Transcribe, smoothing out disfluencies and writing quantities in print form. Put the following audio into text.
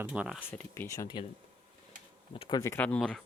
Radmorach serii 51. Aczkolwiek Radmor